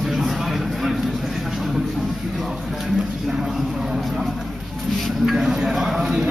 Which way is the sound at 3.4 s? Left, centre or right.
Centre.